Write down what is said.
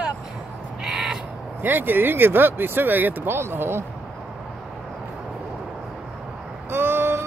You can give up, but you still gotta get the ball in the hole. Oh.